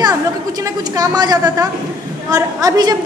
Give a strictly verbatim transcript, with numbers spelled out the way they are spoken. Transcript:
हम लोग के कुछ ना कुछ काम आ जाता था। और अभी जब।